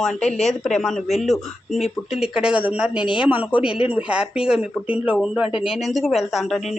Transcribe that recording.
అంటే, లేదు ప్రేమ నువ్వు వెళ్ళు, మీ పుట్టిల్లు ఇక్కడే కదా ఉన్నారు, నేను ఏమనుకోని వెళ్ళి నువ్వు హ్యాపీగా మీ పుట్టింట్లో ఉండు అంటే, నేను ఎందుకు వెళ్తాను, నేను.